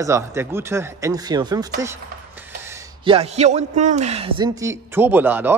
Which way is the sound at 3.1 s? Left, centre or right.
Centre.